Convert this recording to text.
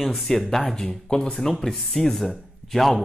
Ansiedade quando você não precisa de algo?